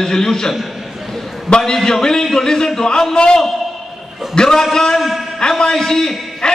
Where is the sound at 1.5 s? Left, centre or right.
Centre.